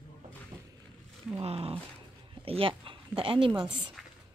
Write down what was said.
Wow. Yeah, the animals.